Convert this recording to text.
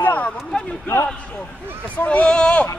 Dammi un cazzo! Che sono lì!